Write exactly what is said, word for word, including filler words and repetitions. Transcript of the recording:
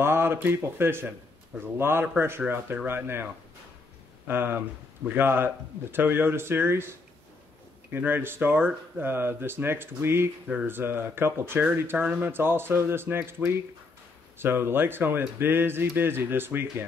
A lot of people fishing. There's a lot of pressure out there right now. Um, we got the Toyota Series getting ready to start uh, this next week. There's a couple charity tournaments also this next week. So the lake's gonna get busy, busy this weekend.